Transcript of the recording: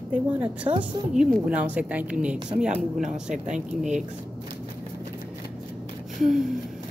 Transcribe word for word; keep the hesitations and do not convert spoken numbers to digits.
They want to tussle? You moving on, say thank you next. Some of y'all moving on, say thank you next. Hmm.